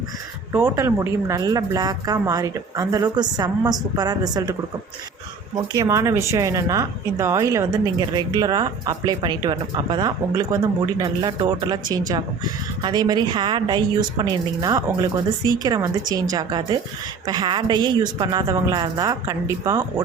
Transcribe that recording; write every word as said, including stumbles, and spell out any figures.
Total முடியும் நல்ல பிளாக்காக மாறிடும். அந்தளவுக்கு செம்ம சூப்பராக ரிசல்ட் கொடுக்கும். முக்கியமான விஷயம் என்னென்னா, இந்த ஆயிலை வந்து நீங்கள் ரெகுலராக அப்ளை பண்ணிட்டு வரணும். அப்போ தான் உங்களுக்கு வந்து முடி நல்லா டோட்டலாக சேஞ்ச் ஆகும். அதேமாதிரி hair dye use பண்ணியிருந்தீங்கன்னா உங்களுக்கு வந்து சீக்கிரம் வந்து சேஞ்ச் ஆகாது. இப்போ ஹேர் டையே யூஸ் பண்ணாதவங்களாக இருந்தால் கண்டிப்பாக.